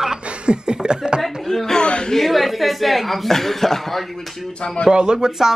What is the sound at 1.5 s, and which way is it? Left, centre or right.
Speech, left.